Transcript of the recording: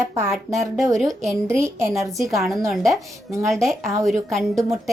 പാർട്ട്ണറുടെ ഒരു entry energy കാണുന്നുണ്ട്. നിങ്ങളുടെ ആ ഒരു കണ്ടുമുട്ടൽ.